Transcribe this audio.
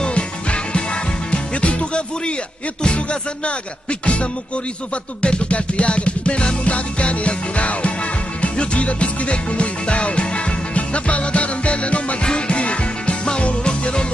È tuttu ca furia, è tuttu ca s'annaca, picchì San Marcu risu fattu beddu ca triaca, me nannu nta vicchiania sunau, e u giradischi vecchiu lu jittau. Na balla tarantella e non mazzucchi, ma volu rock and roll.